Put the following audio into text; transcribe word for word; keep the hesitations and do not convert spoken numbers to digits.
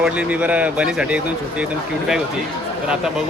आवडली मी बरं बनीसाठी, एकदम छोटी, एकदम क्यूट बॅग होती. तर आता बघू.